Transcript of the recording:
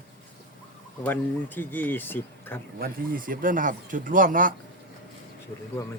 วันที่20ครับ วันที่20ด้วยนะครับ จุดร่วมเนาะ ชุดร่วมมัน